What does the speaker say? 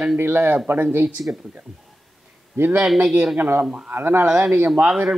கேரண்டியில் படம் ஜெயிச்சுக்கிட்டு இருக்கேன். இதுதான் இன்றைக்கி இருக்க நிலமை. அதனால தான் நீங்கள் மாவீரன்.